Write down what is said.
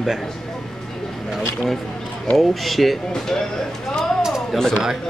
Back. Now I'm going for, oh shit. Y'all look high.